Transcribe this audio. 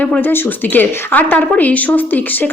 পড়ে যায় স্বস্তিকের। আর তারপরেই স্বস্তিক সেখান